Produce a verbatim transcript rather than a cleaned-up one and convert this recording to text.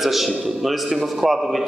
Защиту. Но если вы вкладываете